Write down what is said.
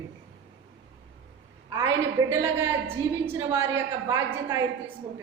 ఆయన బిడ్డలుగా జీవించిన వారి యొక్క బాధ్యత ఆయన తీసుకుంటాడు.